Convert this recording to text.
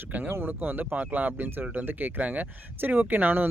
இருக்காங்க, உனக்கும் வந்து பார்க்கலாம் அப்படின்னு சொல்லிட்டு வந்து கேட்குறாங்க. சரி ஓகே நானும்.